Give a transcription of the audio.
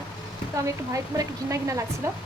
তো আমি একটু ভয়, মানে একটু ঘৃণা ঘৃণা লাগছিলো।